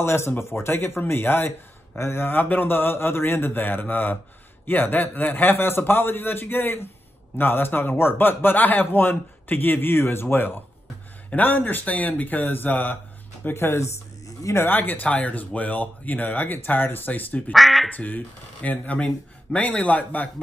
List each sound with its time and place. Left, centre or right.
0.0 s a man's voice: left
2.0 s a man's voice: left
2.3 s a man's voice: left
13.4 s speech: left
17.6 s speech: centre
17.8 s speech: left